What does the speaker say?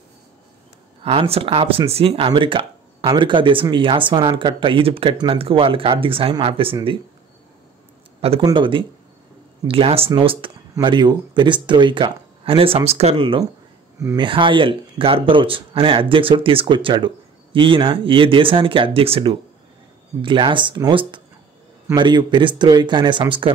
Answer option C America. America దేశం ఈ ఆస్వాన్ ఆనకట్ట ఈజిప్ట్ కట్టినందుకు వాళ్ళకి ఆర్థిక సాయం ఆపేసింది. 11వది, గ్లాస్నోస్త్ మరియు పెరిస్త్రోయికా అనే సంస్కరణలో మిహాయల్ గోర్బచేవ్ అనే అధ్యక్షుడు తీసుకొచ్చాడు. ఈయన ఏ దేశానికి అధ్యక్షుడు? గ్లాస్నోస్త్ మరియు పెరిస్త్రోయికా అనే సంస్కరణ.